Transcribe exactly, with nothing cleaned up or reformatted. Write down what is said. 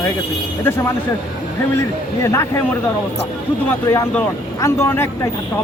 হয়ে গেছে। এদেশের মানুষের ফ্যামিলির নিয়ে না খেয়ে মরে যাওয়ার অবস্থা। শুধুমাত্র এই আন্দোলন, আন্দোলন একটাই থাকতে হবে।